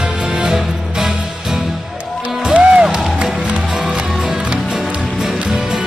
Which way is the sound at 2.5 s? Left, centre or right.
Right.